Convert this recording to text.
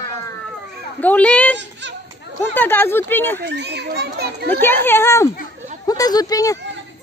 Golin. Hung ta ga jut ping e. Na kiang he ham? Hung ta jut ping e.